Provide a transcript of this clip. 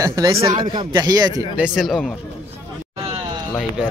ليس تحياتي، ليس الأمور. الله يبارك.